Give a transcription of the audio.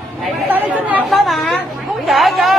Người ta đi xin ăn thôi mà, cứu trợ cho.